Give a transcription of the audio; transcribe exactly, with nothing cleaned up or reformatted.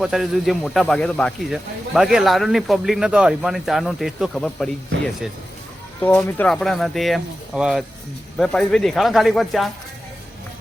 પહોંચાડી દીધું, જે મોટા ભાગે તો બાકી છે. બાકી લાડોલની પબ્લિકને તો હરીફાની ચાનો ટેસ્ટ તો ખબર પડી જ ગઈ હશે. તો મિત્રો, આપણે તે હવે ભાઈ પરેશભાઈ, દેખાડો ખાલી એક વાર ચા.